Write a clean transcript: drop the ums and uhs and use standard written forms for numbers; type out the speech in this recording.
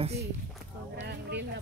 Sí, podrá abrir la